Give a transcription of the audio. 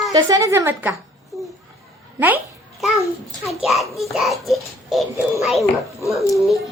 तसं नाही जमत का? नाही. Mummy.